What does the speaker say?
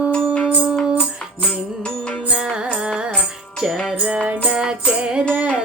ನಿನ್ನ ಚರಣ ಕೆರ.